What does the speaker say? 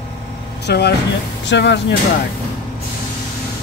Przeważnie tak.